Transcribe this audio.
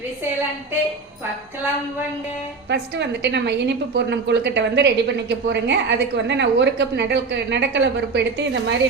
செய்யலான்ட்டு பார்க்கலாம் வாங்க. ஃபஸ்ட்டு வந்துட்டு நம்ம இனிப்பு பூர்ணம் கொழுக்கட்டை வந்து ரெடி பண்ணிக்க போகிறோங்க. அதுக்கு வந்து நான் ஒரு கப் நடக்கலை பருப்பு எடுத்து இந்த மாதிரி